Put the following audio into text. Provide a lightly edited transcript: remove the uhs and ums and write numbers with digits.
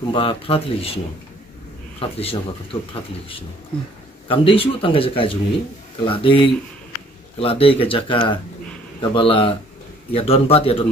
Kumba phra tylli ki shnong. Phra tylli ki shnong, ka kynthup phra tylli ki shnong. Kam dei shuh tang ka jaka jong ngi, ka la dei ka jaka kaba la ïadon bad ïadon.